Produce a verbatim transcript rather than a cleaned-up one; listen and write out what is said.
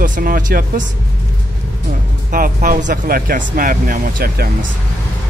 Sini ochyapmiz. Pa- pauza qilarkan smartni ham ocharkanmiz.